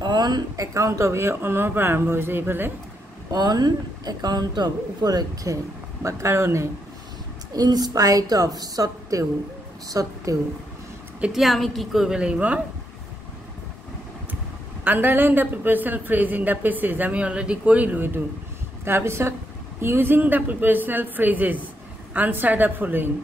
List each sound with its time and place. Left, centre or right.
0.0 s a sound: right
0.6 s speech: right
3.3 s speech: right
6.0 s speech: right
7.5 s a woman's voice: right
11.3 s a woman's voice: centre
12.2 s speech: centre
14.9 s speech: right